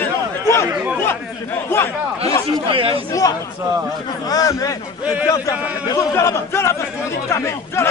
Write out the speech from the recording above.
S'il vous plaît, allez-y. Viens là-bas, viens là-bas, nique ta mère.